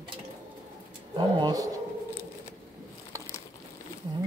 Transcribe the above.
Almost.